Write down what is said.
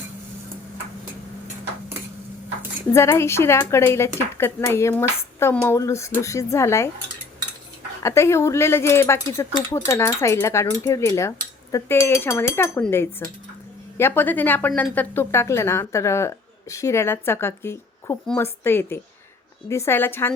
जराही शिरा कढईला चिटकत नाहीये, मस्त मऊ लुसलुशीत झालाय. आता हे उरलेलं जे बाकीचं तूप होतं ना साईडला काढून ठेवलेलं, तर ते याच्यामध्ये टाकून द्यायचं. या पद्धतीने आपण नंतर तूप टाकलं ना तर शिऱ्याला चकाकी खूप मस्त येते, दिसायला छान.